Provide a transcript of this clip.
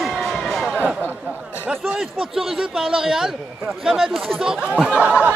La soirée est sponsorisée par L'Oréal, crème adoucissante.